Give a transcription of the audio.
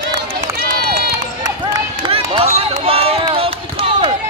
Grip on the ball, across the court.